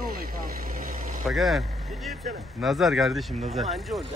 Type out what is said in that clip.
Bak he. Nazar kardeşim, nazar. Anca oldu.